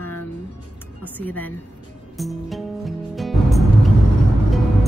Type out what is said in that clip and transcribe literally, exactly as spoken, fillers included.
Um, I'll see you then.